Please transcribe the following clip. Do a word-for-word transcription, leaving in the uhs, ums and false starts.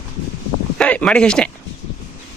এই মাটি খাইস না।